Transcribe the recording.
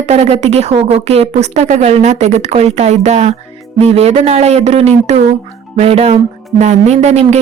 ತರಗತಿಗೆ ಹೋಗೋಕೆ ಪುಸ್ತಕಗಳನ್ನ ತೆಗೆದುಕೊಳ್ತಾ ಇದ್ದ. ನಿವೇದನಾಳ ಎದುರು ನಿಂತು, ಮೇಡಮ್, ನನ್ನಿಂದ ನಿಮ್ಗೆ